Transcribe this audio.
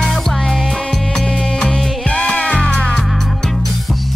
Away, yeah.